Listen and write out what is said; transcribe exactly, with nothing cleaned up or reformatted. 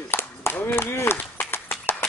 Живи, живи!